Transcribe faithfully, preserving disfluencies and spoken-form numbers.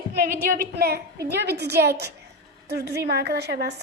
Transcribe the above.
Bitme video bitme. Video bitecek. Durdurayım arkadaşlar ben.